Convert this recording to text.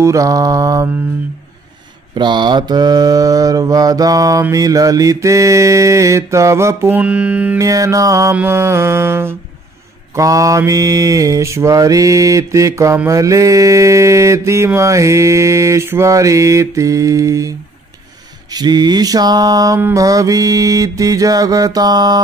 प्रातर्वदामि ललिते तव पुण्यनाम। कामेश्वरेति कमलेति महेश्वरेति श्रीशाम्भवीति जगतां।